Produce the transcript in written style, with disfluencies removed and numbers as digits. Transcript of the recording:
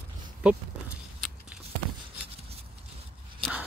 Pop.